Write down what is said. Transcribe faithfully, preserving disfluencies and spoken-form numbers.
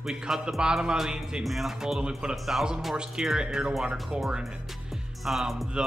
We cut the bottom out of the intake manifold and we put a thousand horse Garrett air to water core in it. Um, the